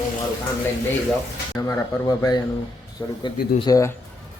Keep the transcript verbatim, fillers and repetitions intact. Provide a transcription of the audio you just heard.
હું મારું કામ લઈને બેસી જાઉં. અમારા પર્વભાઈ એનું શરૂ કરી દીધું છે.